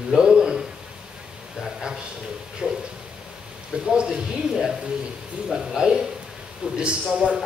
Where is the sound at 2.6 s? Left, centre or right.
Right.